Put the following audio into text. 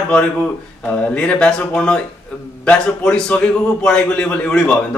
गरेको लिएर ब्याचलर पढ्न, ब्याचलर पढिसकेको पढाइको लेभल एउटै भयो भने त।